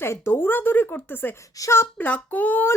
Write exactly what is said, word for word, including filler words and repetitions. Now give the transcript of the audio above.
দৌড়াদৌড়ি করতেছে, শাপলা কলি।